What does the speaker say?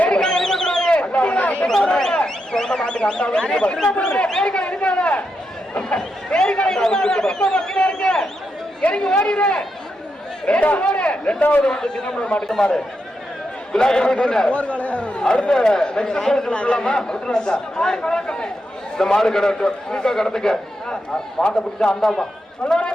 சொந்த மாட்டுக்கு அந்த ஆளு. ரெண்டாவது வந்து சின்னமனூர் மாட்டுக்கு மாடு. விழா கமிட்டியினர் அடுத்த நெக்ஸ்ட் பேஜ் விட்டுலாமா? விட்டுலாம் சார். இந்த மாடு கடத்துங்க, கடத்துங்க. மாட்டை பிடிச்சா அந்த ஆள் தான்.